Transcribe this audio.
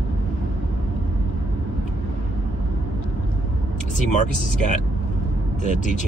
See, Marcus has got the DJI.